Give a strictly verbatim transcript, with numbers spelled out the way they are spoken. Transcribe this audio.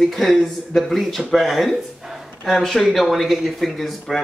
Because the bleach burns, and I'm sure you don't want to get your fingers burnt.